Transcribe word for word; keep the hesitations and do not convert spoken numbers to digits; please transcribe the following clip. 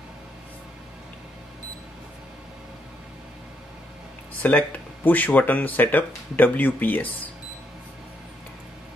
Select Push Button Setup W P S.